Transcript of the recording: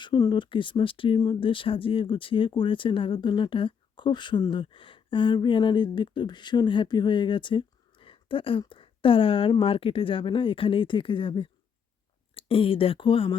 সুন্দর ক্রিসমাস ট্রির মধ্যে সাজিয়ে গুছিয়ে করেছে নাগরদোলনাটা, খুব সুন্দর। আর রিয়ানা ঋত্বিক তো ভীষণ হ্যাপি হয়ে গেছে। তারা আর মার্কেটে যাবে না, এখানেই থেকে যাবে। এই দেখো আমার।